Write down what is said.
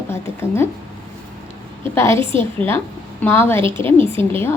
பார்த்துக்கோங்க. இப்போ அரிசியை ஃபுல்லாக மாவு அரைக்கிற மிஷின்லேயும்.